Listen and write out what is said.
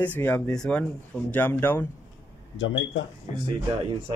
We have this one from Jamdown. Jamaica. You see the inside.